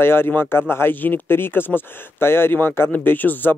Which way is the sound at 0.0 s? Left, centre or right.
Left.